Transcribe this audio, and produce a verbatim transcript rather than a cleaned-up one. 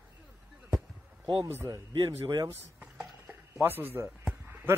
Қолымызды белімізге қоямыз, басымызды.